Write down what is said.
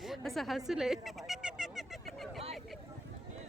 असं हसलंय.